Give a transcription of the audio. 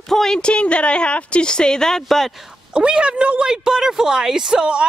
Disappointing that I have to say that, but we have no white butterflies, so